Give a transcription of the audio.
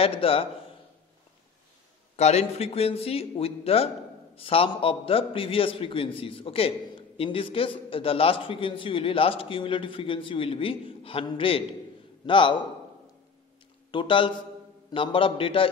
Add the current frequency with the sum of the previous frequencies. Okay, in this case the last frequency will be, last cumulative frequency will be 100. Now total number of data